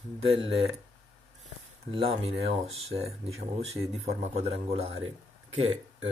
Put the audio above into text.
Delle lamine ossee, diciamo così, di forma quadrangolare, che